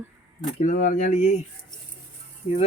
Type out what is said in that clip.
നിക്കിലെന്ന് പറഞ്ഞാൽ ഇത്.